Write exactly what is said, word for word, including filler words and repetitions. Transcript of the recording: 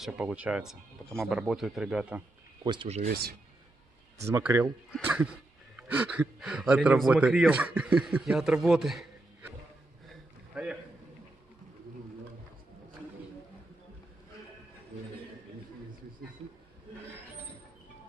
Все получается. Потом обработают ребята. Кость уже весь взмокрел. От Я не работы. взмокрел. Я от работы. Поехали.